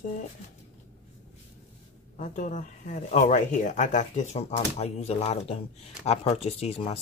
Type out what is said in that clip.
I thought I had it. Oh, right here. I got this from, I use a lot of them. I purchased these myself.